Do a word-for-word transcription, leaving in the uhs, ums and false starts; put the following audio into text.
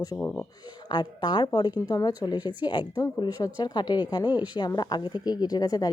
বসে পড়বো। আর তারপরে কিন্তু আমরা চলে এসেছি একদম ফুলশয্যার খাটের এখানে এসে আমরা আগে থেকেই গেটের কাছে দাঁড়িয়ে।